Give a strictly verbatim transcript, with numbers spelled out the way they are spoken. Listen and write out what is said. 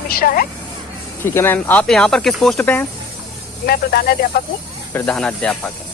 मिश्रा है। ठीक है मैम, आप यहाँ पर किस पोस्ट पे हैं? मैं प्रधानाध्यापक हूँ। प्रधानाध्यापक हैं।